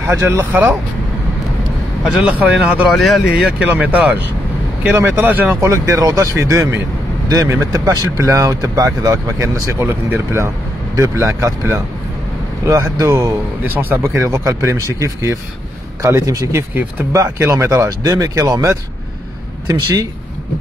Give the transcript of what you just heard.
الحاجة الأخرى اللي نهضروا عليها اللي هي kilométrage. Kilométrage، أنا نقول لك دير rodage في 2000 2000، ما تتبعش ال plein وتتبع كذا كما كاين الناس يقول لك ندير plein، deux pleins، quatre pleins. كل واحد l'essence تاع بكري، دوكا ال prix ماشي كيف كيف، qualité ماشي كيف كيف. تبع kilométrage، 2000 كيلومتر تمشي.